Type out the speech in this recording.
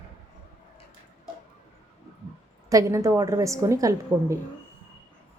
తగినంత వాటర్ వేసుకొని కలుపుకోండి.